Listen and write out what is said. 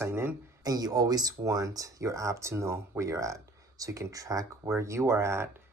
Sign in, and you always want your app to know where you're at, so you can track where you are at.